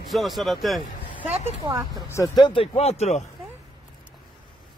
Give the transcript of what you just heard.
Quantos anos a senhora tem? 74. 74? É.